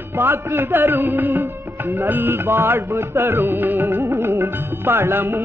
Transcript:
வாக்கு தரும் நல்வாழ்வு தரும் வளமும்.